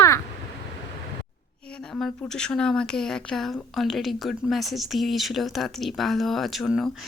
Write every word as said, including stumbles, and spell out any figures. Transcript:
এখানে আমার পুটু সোনা আমাকে একটা already good message দিয়ে দিয়েছিল তাড়াতাড়ি ভালো হওয়ার জন্য।